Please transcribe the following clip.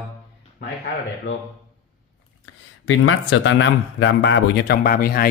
Máy khá là đẹp luôn. Vinmax Star 5, RAM 3 bộ nhớ trong 32.